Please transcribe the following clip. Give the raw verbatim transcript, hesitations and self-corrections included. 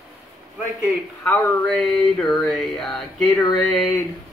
Like a Powerade or a uh, Gatorade.